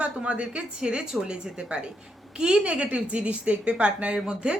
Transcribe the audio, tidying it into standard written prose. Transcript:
বা তোমাদেরকে ছেড়ে চলে যেতে পারে। কি নেগেটিভ জিনিস দেখবে পার্টনারের মধ্যে?